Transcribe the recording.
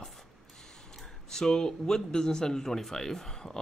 So with Business Central 25,